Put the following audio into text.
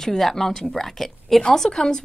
to that mounting bracket. It also comes